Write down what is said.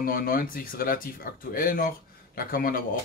Ist relativ aktuell noch. Da kann man aber auch